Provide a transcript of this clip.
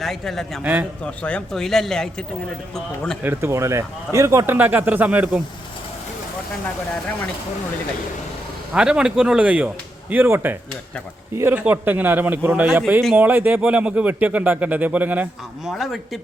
ആയിട്ടല്ല, നമ്മൾ സ്വയം തൊഴിലല്ലേ അയച്ചിട്ട് ഇങ്ങനെ എടുത്ത് പോണ്. എടുത്ത് പോണല്ലേ? ഈ ഒരു കൊട്ട ഉണ്ടാക്കാൻ എത്ര സമയം എടുക്കും? കൊട്ട ഉണ്ടാക്കാൻ ഒരു അരമണിക്കൂറിനുള്ളിൽ കഴിയും. അരമണിക്കൂറിനുള്ളിൽ കഴിയോ ഈ ഒരു കൊട്ട? ഈ ഒറ്റ കൊട്ട. ഈ ഒരു കൊട്ട ഇങ്ങനെ അരമണിക്കൂറുണ്ടായി. അപ്പൊ ഈ മോള ഇതേപോലെ നമുക്ക് വെട്ടിയൊക്കെ ഉണ്ടാക്കണ്ടേ? ഇതേപോലെ ഇങ്ങനെ? ആ, മുള വെട്ടി.